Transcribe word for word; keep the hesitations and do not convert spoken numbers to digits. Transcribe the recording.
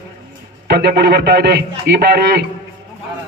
ಪಂದ್ಯ ಮೂಡಿ ಬರ್ತಾ ಇದೆ. ಈ ಬಾರಿ.